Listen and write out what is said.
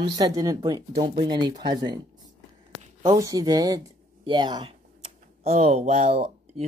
Said don't bring any presents. Oh, she did? Yeah. Oh, well, you